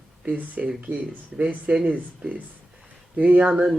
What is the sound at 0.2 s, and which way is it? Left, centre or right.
Speech, right.